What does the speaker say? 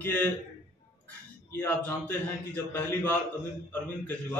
ये आप जानते हैं कि जब पहली बार अरविंद केजरीवाल।